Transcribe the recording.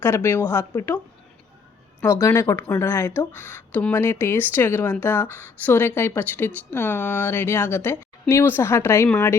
ಕರಿಬೇವು ಹಾಕಿಬಿಟ್ಟು ಒಗ್ಗರಣೆ ಕೊಟ್ಕೊಂಡ್ರೆ ಆಯಿತು. ತುಂಬಾ ಟೇಸ್ಟಿಯಾಗಿರುವಂಥ ಸೋರೆಕಾಯಿ ಪಚಡಿ ರೆಡಿ ಆಗುತ್ತೆ. ನೀವು ಸಹ ಟ್ರೈ ಮಾಡಿ.